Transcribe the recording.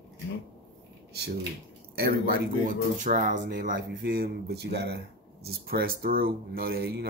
You know? Shoot. Everybody going through trials in their life, you feel me? But you gotta just press through. Know that, you know.